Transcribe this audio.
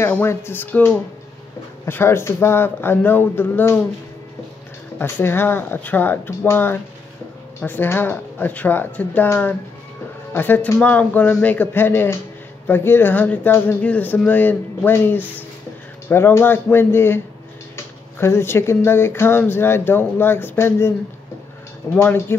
I went to school. I tried to survive, I know the loon. I say hi, I tried to whine. I say hi, I tried to dine. I said tomorrow I'm gonna make a penny. If I get 100,000 views, it's a million Wennies. But I don't like Wendy, 'cause the chicken nugget comes and I don't like spending. I wanna give.